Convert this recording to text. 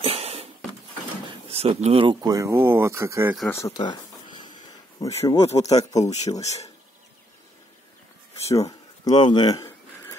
С одной рукой. Вот какая красота. В общем, вот так получилось. Все. Главное,